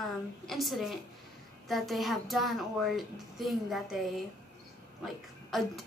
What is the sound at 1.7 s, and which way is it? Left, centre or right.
A woman's voice, centre.